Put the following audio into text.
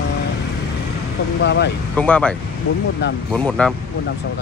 037 037 415 415 1568.